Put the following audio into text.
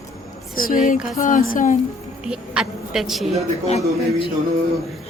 सुरेखा हसन. ही आत्ताची. इधर देखो, दोनों भी दोनों.